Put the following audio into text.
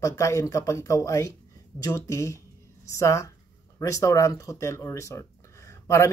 Pagkain kapag ikaw ay duty sa restaurant, hotel, or resort. Maraming